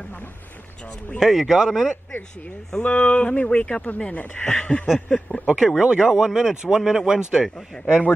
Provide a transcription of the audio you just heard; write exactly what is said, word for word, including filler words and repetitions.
Hey, you got a minute? There she is. Hello. Let me wake up a minute. Okay, we only got one minute. It's one minute Wednesday. Okay. And we're